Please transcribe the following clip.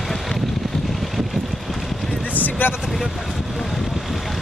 This is.